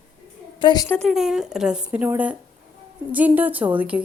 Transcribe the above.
പ്രശ്നത്തിനിടയിൽ റസ്മിനോട് ജിൻഡോ ചോദിക്കുക.